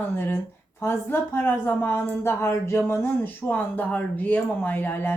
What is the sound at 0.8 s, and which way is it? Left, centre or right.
A woman's voice, left.